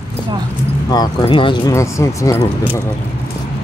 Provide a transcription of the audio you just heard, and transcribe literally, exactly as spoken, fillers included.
Da. A ako je nađemo na suncu, ne bi bilo dobro.